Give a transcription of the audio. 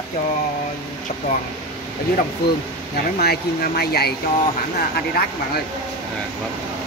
Cho tập đoàn ở dưới Đồng Phương, nhà máy may chuyên may giày cho hãng Adidas các bạn ơi. À, vâng.